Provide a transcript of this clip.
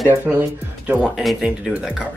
Definitely don't want anything to do with that car.